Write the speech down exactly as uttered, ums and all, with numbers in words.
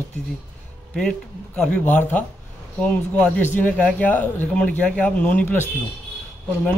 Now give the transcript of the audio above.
होती थी, पेट काफ़ी बाहर था। तो मुझको आदेश जी ने कहा कि रिकमेंड किया कि आप नोनी प्लस पियो और मैंने।